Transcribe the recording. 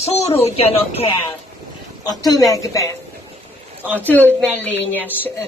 Szóródjanak el a tömegbe a zöld mellényes.